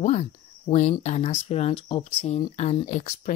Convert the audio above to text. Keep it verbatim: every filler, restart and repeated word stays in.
One. When an aspirant obtains an express.